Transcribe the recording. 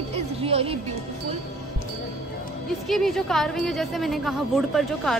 It is really beautiful. इसकी भी जो कार्विंग है, जैसे मैंने कहा वुड पर जो कार्विंग।